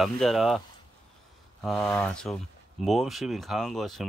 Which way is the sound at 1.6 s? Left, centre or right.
Centre.